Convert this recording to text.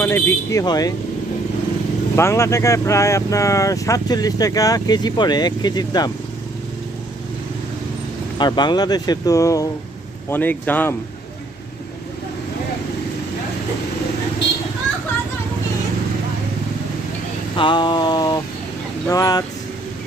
মানে বিক্রি হয় বাংলা টাকায় প্রায় আপনার 47 টাকা কেজি পড়ে এক কেজির দাম। আর বাংলাদেশে তো অনেক দাম। Not.